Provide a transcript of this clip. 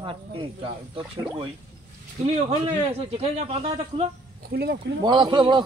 জাল তো ছিড়বই। তুমি ওখানে যেখানে যা বাঁধা আছে খুলো, খুলে দাও, খুলে বড় খুলে বড়।